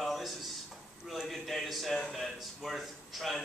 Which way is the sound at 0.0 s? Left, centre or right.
Centre.